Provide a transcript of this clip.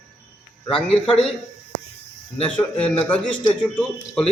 Rangirkhari Netaji statue to Holy.